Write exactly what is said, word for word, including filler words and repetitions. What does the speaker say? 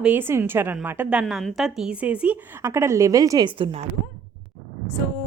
వేసి ఉంచారనమాట. దాన్ని అంతా తీసేసి అక్కడ లెవెల్ చేస్తున్నారు. సో.